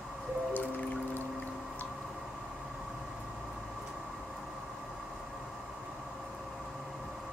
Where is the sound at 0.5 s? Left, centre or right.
Left.